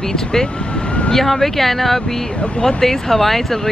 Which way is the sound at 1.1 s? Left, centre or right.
Centre.